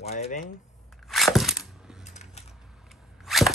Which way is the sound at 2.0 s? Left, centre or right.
Left.